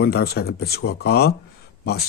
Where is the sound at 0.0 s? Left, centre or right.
Left.